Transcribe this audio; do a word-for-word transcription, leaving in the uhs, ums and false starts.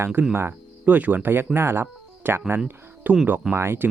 ดังขึ้นมาลั่วฉวนพยักหน้ารับ จากนั้นทุ่งดอกไม้จึง